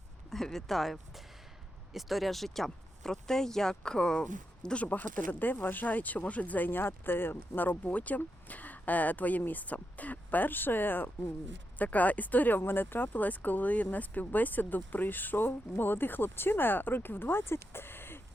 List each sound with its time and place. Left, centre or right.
0.3 s speech: centre
4.9 s speech: left
6.7 s speech: left